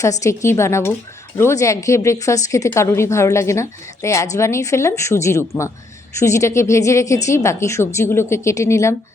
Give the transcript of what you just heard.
ব্রেকফাস্টে কী বানাবো? রোজ একঘেয়ে ব্রেকফাস্ট খেতে কারোরই ভালো লাগে না, তাই আজ বানিয়ে ফেললাম সুজির উপমা। সুজিটাকে ভেজে রেখেছি, বাকি সবজিগুলোকে কেটে নিলাম।